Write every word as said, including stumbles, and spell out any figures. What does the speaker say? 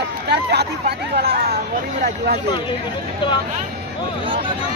ତାର ଛାତି ଫାଟି ଗଲା, ମରି ମୁରା ଯିବା।